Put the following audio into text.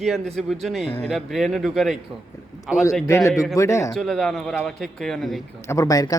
জ্ঞান দিছি বুঝছো নি, এটা ব্রেনে ঢুকে রাখো, আবার ব্রেনে ঢুকবো এটা? চলে যাওয়ানোর পর আবার ঠিক করে দেখো। আবার বাইরের কাছ।